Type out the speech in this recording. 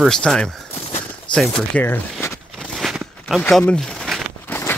First time. Same for Karen. I'm coming.